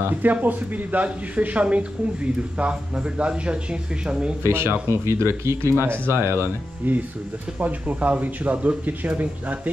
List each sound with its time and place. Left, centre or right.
0.2 s speech: right
3.2 s speech: right
4.5 s speech: right
6.8 s speech: right